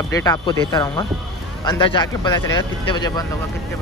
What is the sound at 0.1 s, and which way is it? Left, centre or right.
Speech, centre.